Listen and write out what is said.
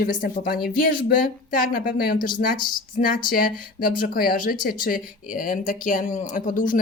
Występowanie wierzby, tak, na pewno ją też znacie, dobrze kojarzycie, czy takie podłużne.